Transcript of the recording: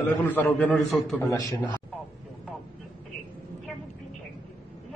Telefono sarà un piano di sotto. Una scena. 8, 8, 3. Chiamo.